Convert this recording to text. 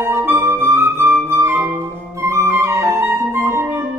(no speech)